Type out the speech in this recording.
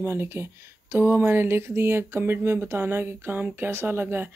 लिखें। तो वो मैंने लिख दी है। कमेंट में बताना कि काम कैसा लगा है।